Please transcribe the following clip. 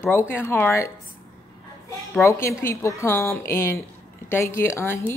Broken hearts, broken people come and they get unhealed.